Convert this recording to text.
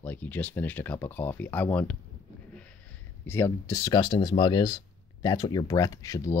Like you just finished a cup of coffee. You see how disgusting this mug is? That's what your breath should look.